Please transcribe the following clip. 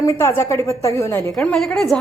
मी ताजा कढीपत्ता घेऊन आली, कारण माझ्याकडे.